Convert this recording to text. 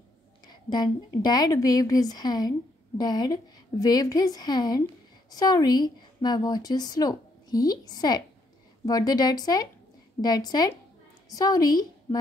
Then Dad waved his hand. Dad waved his hand. "Sorry, my watch is slow," he said. What the dad said? Dad said, "Sorry, my